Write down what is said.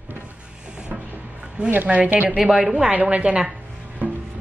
Chủ nhật này Chay được đi bơi đúng ngày luôn nè Chay nè.